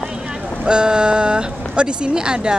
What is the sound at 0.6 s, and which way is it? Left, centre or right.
Speech, centre.